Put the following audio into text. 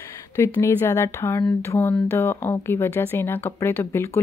तो इतनी ज़्यादा ठंड धुंध की वजह से ना कपड़े तो बिल्कुल।